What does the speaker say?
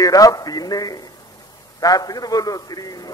तेरा पीने। साध संगत बोलो श्री।